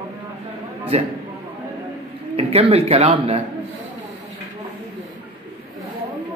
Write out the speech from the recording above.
زين، نكمل كلامنا.